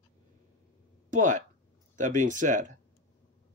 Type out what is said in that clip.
But, that being said,